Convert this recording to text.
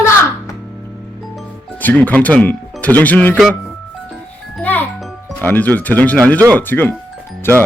지금 강찬 제정신입니까? 네. 아니죠. 제정신 아니죠? 지금. 자.